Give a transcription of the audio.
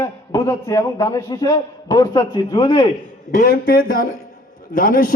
বোঝাচ্ছি এবং ধানের শীষে ভোট চাচ্ছি। যদি বিএনপি ধানের।